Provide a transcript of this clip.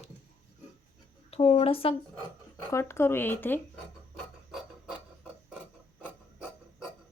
थोडंसं कट करूया इथे.